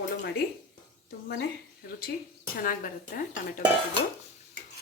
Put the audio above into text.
Follow ಮಾಡಿ, ತುಂಬಾ ರುಚಿ ಚೆನ್ನಾಗಿ ಬರುತ್ತೆ ಟೊಮೆಟೊ ಬಾತಿದು.